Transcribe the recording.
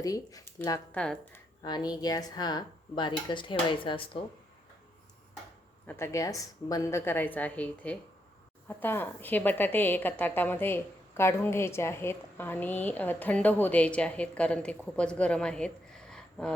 तरी लागतात आणि गॅस हा बारीकच ठेवायचा असतो. आता गॅस बंद करायचा आहे इथे. आता हे बटाटे एका ताटामध्ये काढून घ्यायचे आहेत आणि थंड होऊ द्यायचे आहेत, कारण ते खूपच गरम आहेत.